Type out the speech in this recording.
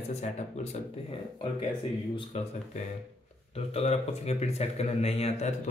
कैसे सेटअप कर सकते हैं और कैसे यूज़ कर सकते हैं। दोस्तों अगर आपको फिंगरप्रिंट सेट करना नहीं आता है तो।